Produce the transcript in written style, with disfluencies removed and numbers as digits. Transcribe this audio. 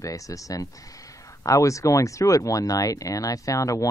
Basis. And I was going through it one night, and I found a